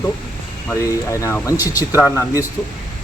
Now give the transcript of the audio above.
మరి ఆయన మంచి చిత్రాన్ని అందిస్తూ.